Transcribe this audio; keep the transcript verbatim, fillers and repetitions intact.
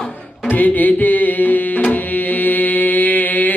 Di di di.